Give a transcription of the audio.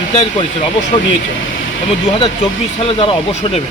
Retire করেছেন, অবসর নিয়েছেন এবং 2024 সালে যারা অবসর নেবেন।